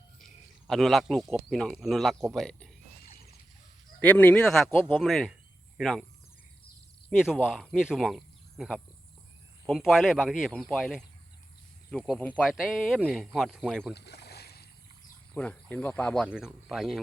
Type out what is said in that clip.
อนุรักษ์ลูกกบพี่น้องอนุรักษ์กบไว้ เต็มนี่มีแต่สากกบผมเลยนี่พี่น้อง มีสุบ่อมีสุหม่องนะครับ ผมปล่อยเลยบางที่ผมปล่อยเลย ลูกกบผมปล่อยเต็มนี่ฮอดห่วยพุ่น พุ่นน่ะเห็นว่าปลาบ่อนพี่น้องปลาใหญ่